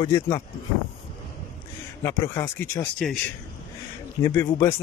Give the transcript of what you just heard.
Chodit na procházky častějš. Mě by vůbec.